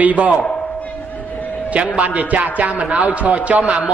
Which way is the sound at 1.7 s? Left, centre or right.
Right.